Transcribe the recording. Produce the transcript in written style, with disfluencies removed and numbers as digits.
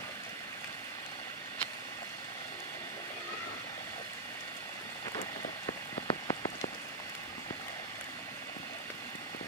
(no speech)